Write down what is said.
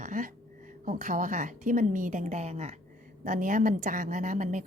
ของเขาอะค่ะ ที่มันมีแดงๆอะตอนนี้มันจางแล้วนะ มันไม่